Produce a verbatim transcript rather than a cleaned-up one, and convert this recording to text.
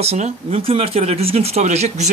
Mümkün mertebede düzgün tutabilecek güzel.